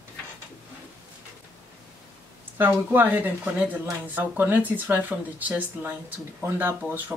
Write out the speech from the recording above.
So I will go ahead and connect the lines. I will connect it right from the chest line to the underbust, from